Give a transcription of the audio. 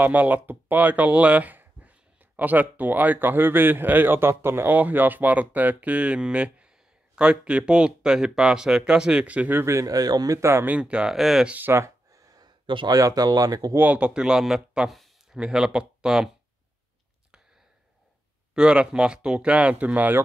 Mallattu paikalle. Asettuu aika hyvin, ei ota tonne ohjausvarteen kiinni. Kaikkiin pultteihin pääsee käsiksi hyvin, ei ole mitään minkään eessä. Jos ajatellaan niin huoltotilannetta, niin helpottaa. Pyörät mahtuu kääntymään.